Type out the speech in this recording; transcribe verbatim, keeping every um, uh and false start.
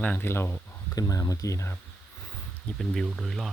ล่างที่เราขึ้นมาเมื่อกี้นะครับ นี่เป็นวิวโดยรอบ